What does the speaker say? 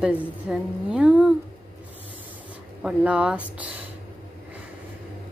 धनिया और लास्ट।